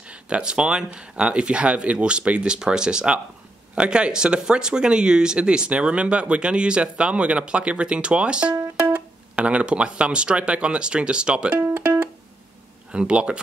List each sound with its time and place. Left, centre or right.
0.1 s speech: right
11.5 s music: right
12.9 s speech: right